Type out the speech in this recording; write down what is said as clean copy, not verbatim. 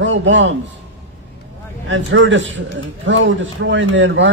Pro bombs and pro destroying the environment.